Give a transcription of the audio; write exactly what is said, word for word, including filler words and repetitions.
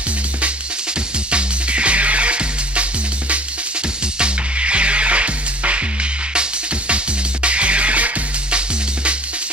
(no speech)